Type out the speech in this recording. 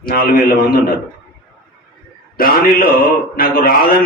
4,000 మంది ఉన్నారు. దానిలో నాకు రాదని.